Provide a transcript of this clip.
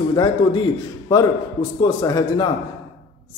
सुविधाएं तो दी, पर उसको सहेजना।